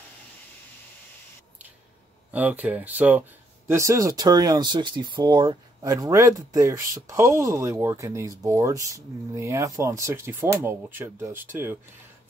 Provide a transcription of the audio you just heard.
Okay, so this is a Turion 64. I'd read that they're supposedly working these boards, and the Athlon 64 mobile chip does too.